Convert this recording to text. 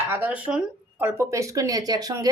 আদা রসুন অল্প পেস্ট করে নিয়েছি একসঙ্গে।